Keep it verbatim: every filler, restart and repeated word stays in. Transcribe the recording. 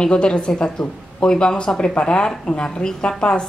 Amigos de RecetaTube, hoy vamos a preparar una rica pasta.